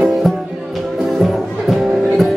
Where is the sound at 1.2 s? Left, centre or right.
Centre.